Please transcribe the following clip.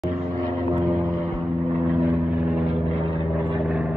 (no speech)